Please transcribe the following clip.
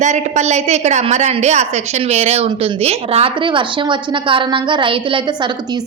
అరటిపళ్ళు అయితే ఇక్కడ అమ్మరండి, ఆ సెక్షన్ వేరే ఉంటుంది. రాత్రి వర్షం వచ్చిన కారణంగా రైతులైతే సరుకు.